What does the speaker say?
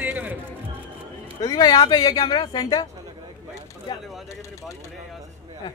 ऋतिक भाई यहाँ पे ये कैमरा सेंटर।